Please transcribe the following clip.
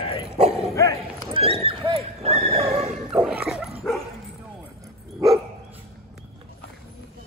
Hey! Hey! What are you doing?